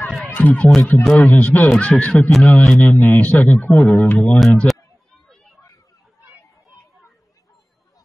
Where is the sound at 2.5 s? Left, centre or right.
Centre.